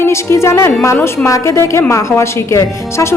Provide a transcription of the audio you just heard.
জিনিস কি জানেন? মানুষ মাকে দেখে মা হওয়া শিখে। শাশুড়ি।